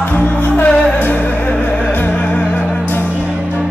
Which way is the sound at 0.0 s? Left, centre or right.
Left.